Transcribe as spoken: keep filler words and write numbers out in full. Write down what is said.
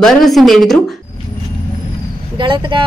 ಭರವಸೆ ನೀಡಿದರು. ಗಳತಗಾ.